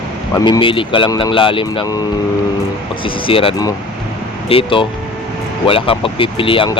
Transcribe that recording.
Mamimili ka lang ng lalim ng pagsisisiran mo. Dito, wala kang pagpipilian.